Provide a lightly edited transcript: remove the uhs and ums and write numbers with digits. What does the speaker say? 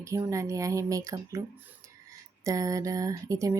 घेऊन आली आहे मेकअप लुक. तर इथे मी.